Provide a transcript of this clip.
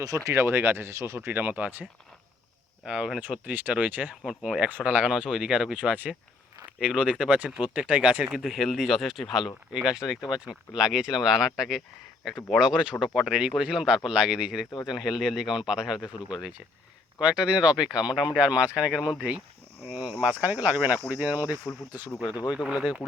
64টা বোধহয় গাছ আছে, 64টা মতো আছে। ওখানে 36টা রয়েছে, মোট 100টা লাগানো আছে, ওইদিকে আরও কিছু আছে। এগুলো দেখতে পাচ্ছেন প্রত্যেকটাই গাছের কিন্তু হেলদি যথেষ্টই ভালো। এই গাছটা দেখতে পাচ্ছেন লাগিয়েছিলাম রানারটাকে একটু বড় করে ছোটো পট রেডি করেছিলাম, তারপর লাগিয়ে দিয়েছি। দেখতে পাচ্ছেন হেলদি হেলদি কেমন পাতা ছাড়তে শুরু করে দিয়েছে। কয়েকটা দিনের অপেক্ষা, মোটামুটি আর মাসখানেকের মধ্যেই, মাসখানেক লাগবে না, 20 দিনের মধ্যেই ফুল ফুটতে শুরু করে দেবে। ওই তোগুলো থেকে 20।